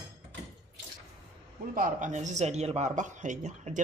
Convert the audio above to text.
والباربه أنا عزيزه عليا الباربه، ها هي عندي.